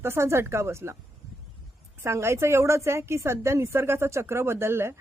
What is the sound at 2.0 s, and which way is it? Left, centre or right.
Speech, right.